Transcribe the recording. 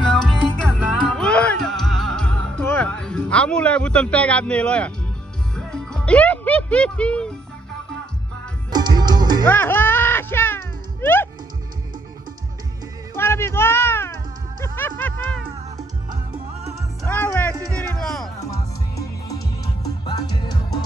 Olha, a mulher botando pegado nele, olha. Arrocha! Bora, bigode! Olha esse menino lá.